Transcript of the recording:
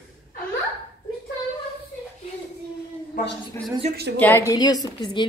Ama bir tane sürprizimiz. Başka sürprizimiz yok işte bu. Gel, geliyor sürpriz geliyor.